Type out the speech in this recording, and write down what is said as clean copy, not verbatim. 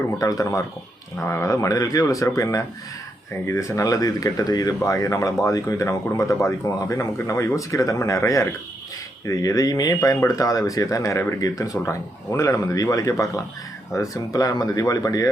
ஒரு முட்டாள்தனமாக இருக்கும். நான் அதாவது மனிதர்களுக்கே உள்ள சிறப்பு என்ன, இது நல்லது, இது கெட்டது, இது நம்மளை பாதிக்கும், இது நம்ம குடும்பத்தை பாதிக்கும் அப்படின்னு நமக்கு நம்ம யோசிக்கிற தன்மை நிறையா இருக்குது. இது எதையுமே பயன்படுத்தாத விஷயத்த நிறைய பேர் கெத்துன்னு சொல்கிறாங்க. ஒன்றும் இல்லை, நம்ம இந்த தீபாவளிக்கே பார்க்கலாம். அதாவது சிம்பிளாக நம்ம இந்த தீபாவளி பண்டிகை.